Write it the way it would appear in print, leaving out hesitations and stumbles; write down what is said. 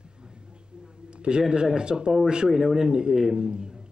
Kisianni tassa angallattorparujussuit inuuninni.